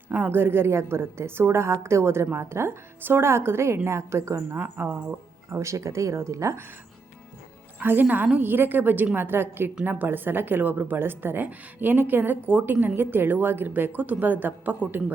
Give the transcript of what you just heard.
ಗರಿಗರಿಯಾಗಿ ಬರುತ್ತೆ. ಸೋಡಾ ಹಾಕದೆ ಹೋದರೆ ಮಾತ್ರ. ಸೋಡಾ ಹಾಕಿದ್ರೆ ಎಣ್ಣೆ ಹಾಕಬೇಕು ಅನ್ನೋ ಅವಶ್ಯಕತೆ ಇರೋದಿಲ್ಲ. ಹಾಗೆ ನಾನು ಹೀರೆಕಾಯಿ ಬಜ್ಜಿಗೆ ಮಾತ್ರ ಅಕ್ಕಿ ಹಿಟ್ಟನ್ನ ಬಳಸಲ್ಲ, ಕೆಲವೊಬ್ಬರು ಬಳಸ್ತಾರೆ. ಏನಕ್ಕೆ ಅಂದರೆ ಕೋಟಿಂಗ್ ನನಗೆ ತೆಳುವಾಗಿರಬೇಕು, ತುಂಬ ದಪ್ಪ ಕೋಟಿಂಗ್.